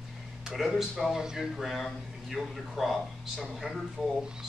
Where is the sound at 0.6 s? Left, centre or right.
Centre.